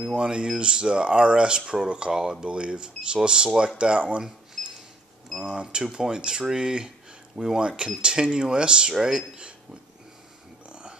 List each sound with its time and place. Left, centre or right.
0.0 s speech: centre
4.6 s a sound: centre
5.4 s speech: centre
10.7 s dog: centre